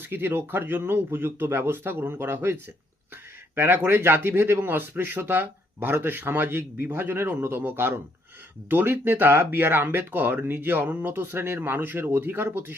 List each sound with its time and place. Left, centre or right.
0.0 s speech: right